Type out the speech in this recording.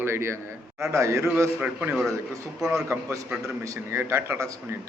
ஐடியாங்க. Tata எருவை spread பண்ணி வர்றதுக்கு சூப்பரான ஒரு கம்பஸ் ஸ்ப்ரெடர் மிஷினுங்க. டிராக்டர் அட்டாச் பண்ணிட்டு.